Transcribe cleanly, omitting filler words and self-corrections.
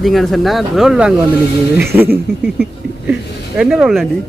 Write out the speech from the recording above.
பார்த்தீங்கன்னு சொன்னால் ரோல் வாங்க வந்து நிற்கிது. என்ன ரோல் ஆண்டி?